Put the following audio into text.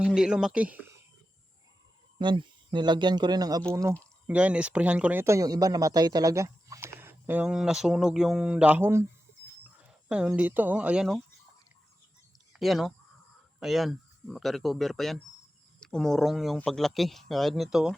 Hindi lumaki. Yan, nilagyan ko rin ng abono. Gaya, ni-sprayhan ko rin ito. Yung iba namatay talaga. Yung nasunog yung dahon. Ayun dito, oh. Ayan, oh. Ayan, oh. Ayan, makarecover pa yan. Umurong yung paglaki. Kaya nito, oh.